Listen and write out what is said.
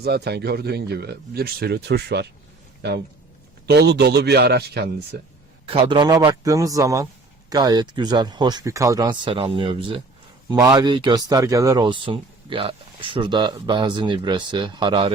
Zaten gördüğün gibi bir sürü tuş var. Yani dolu dolu bir araç kendisi. Kadrana baktığımız zaman gayet güzel, hoş bir kadran selamlıyor bizi. Mavi göstergeler olsun. Ya şurada benzin ibresi, hararet.